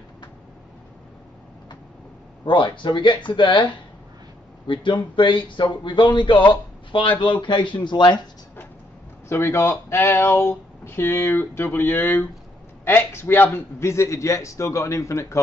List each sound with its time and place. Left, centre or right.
2.4 s speech: left
6.9 s speech: left
9.3 s a man's voice: left